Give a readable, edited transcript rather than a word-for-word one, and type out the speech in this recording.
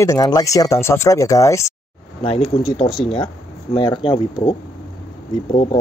Dengan like, share, dan subscribe ya guys. Nah, ini kunci torsinya, mereknya Wipro. Wipro Pro.